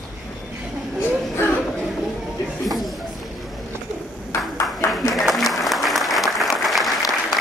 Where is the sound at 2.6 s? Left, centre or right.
Centre.